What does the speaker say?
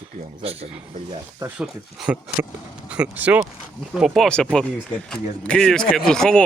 П'ємо, в зеркалі, блядь. Та що ти? Все, попався по Київське п'єш, блядь. Київське холодне.